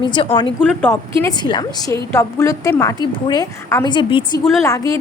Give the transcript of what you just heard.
আমি যে অনেকগুলো টব কিনেছিলাম, সেই টবগুলোতে মাটি ভরে আমি যে বিচিগুলো লাগিয়ে।